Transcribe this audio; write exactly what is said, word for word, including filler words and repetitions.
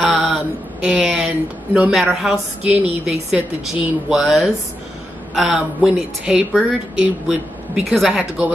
Um, and no matter how skinny they said the jean was, um, when it tapered, it would, because I had to go